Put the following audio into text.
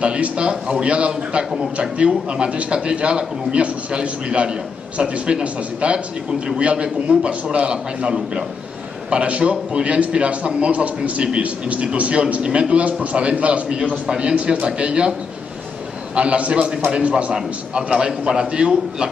Capitalista hauria d'adoptar com a objectiu el mateix que té ja l'economia social i solidària: satisfer necessitats i contribuir al bé comú per sobre de l'afany de lucre. Per això, podria inspirar-se en molts dels principis, institucions i mètodes procedents de les millors experiències d'aquella en les seves diferents vessants: el treball cooperatiu, la